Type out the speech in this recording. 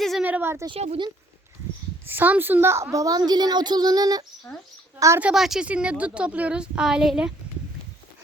Herkese merhaba arkadaşlar. Bugün Samsun'da babamgilin okulunun arka bahçesinde dut topluyoruz aileyle.